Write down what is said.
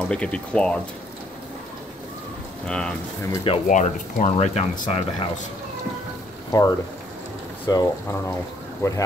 They could be clogged. And we've got water just pouring right down the side of the house. Hard. So I don't know what happened.